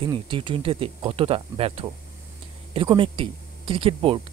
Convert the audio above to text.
তিনি টি-20তে কতটা ব্যর্থ। এরকম একটি ক্রিকেট বোর্ড।